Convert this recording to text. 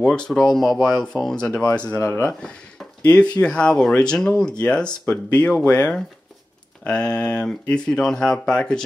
Works with all mobile phones and devices and da, da, da. If you have original, yes, but be aware, if you don't have packaging.